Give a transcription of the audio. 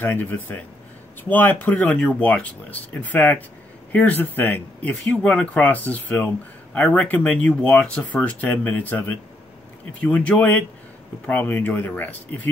Kind of a thing. That's why I put it on your watch list. In fact, here's the thing. If you run across this film, I recommend you watch the first 10 minutes of it. If you enjoy it, you'll probably enjoy the rest. If you